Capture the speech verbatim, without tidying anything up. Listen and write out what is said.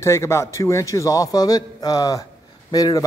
Take about two inches off of it, uh, made it about.